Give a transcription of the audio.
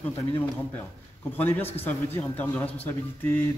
Contaminé mon grand-père. Comprenez bien ce que ça veut dire en termes de responsabilité,